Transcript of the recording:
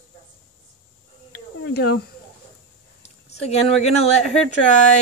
There we go. So again, we're going to let her dry.